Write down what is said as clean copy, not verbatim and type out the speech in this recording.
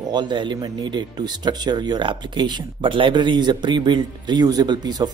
All the elements needed to structure your application. But library is a pre-built, reusable piece of